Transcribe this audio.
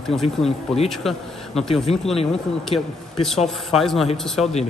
Tenho vínculo nenhum com política, não tenho vínculo nenhum com o que o pessoal faz na rede social dele.